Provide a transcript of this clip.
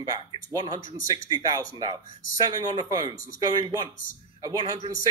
Back. It's 160,000 now. Selling on the phones. It's going once at 160.